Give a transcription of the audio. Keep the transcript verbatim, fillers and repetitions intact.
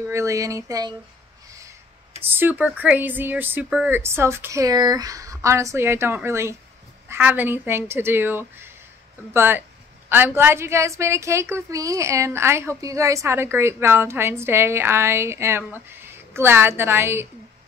Really anything super crazy or super self-care. Honestly, I don't really have anything to do, but I'm glad you guys made a cake with me, and I hope you guys had a great Valentine's Day. I am glad that I